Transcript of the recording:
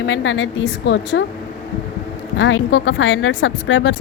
Payment అనేది తీసుకోవచ్చు. ఇంకొక 500 సబ్స్క్రైబర్స్.